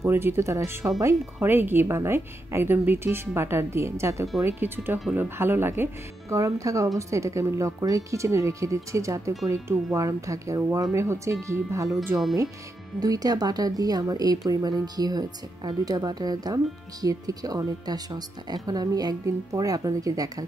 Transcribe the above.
পরিচিত তারা সবাই ঘরে গিয়ে বানায় একদম ব্রিটিশ বাটার দিয়ে, যাতে করে কিছুটা হলেও ভালো লাগে। গরম থাকা অবস্থায় এটাকে আমি লক করে কিচেনে রেখে দিচ্ছি, যাতে করে একটু ওয়ার্ম থাকে। আর ওয়ার্মে হচ্ছে ঘি ভালো জমে। দুইটা বাটার দিয়ে আমার এই পরিমাণে ঘি হয়েছে, আর দুইটা বাটারের দাম ঘিয়ের থেকে অনেকটা সস্তা। এখন আমি একদিন পরে আপনাদেরকে দেখাচ্ছি।